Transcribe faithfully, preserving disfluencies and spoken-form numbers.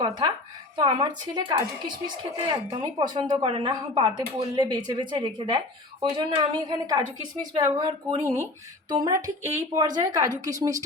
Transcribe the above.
কথা। তো আমার ছেলে কাজু কিশমিশ খেতে একদমই পছন্দ করে না, পাতে পড়লে বেছে বেছে রেখে দেয়, ওই জন্য আমি এখানে কাজু কিশমিশ ব্যবহার করিনি। তোমরা ঠিক এই পর্যায়ে কাজু কিশমিশটা।